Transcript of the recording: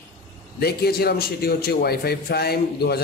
দেখিয়েছিলাম সেটি হচ্ছে ওয়াইফাই প্রাইম।